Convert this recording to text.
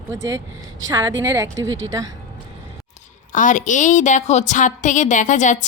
যে সারাদিনের অ্যাক্টিভিটিটা। আর এই দেখো ছাদ থেকে দেখা যাচ্ছে।